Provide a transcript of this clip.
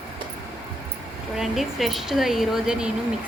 చూడండి, ఫ్రెష్గా ఈరోజే నేను.